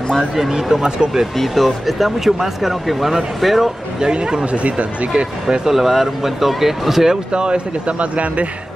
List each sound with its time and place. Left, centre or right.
0.5 s speech: centre
1.4 s speech: centre
4.0 s speech: right
4.6 s speech: right
5.7 s speech: centre
7.3 s speech: right
8.0 s speech: right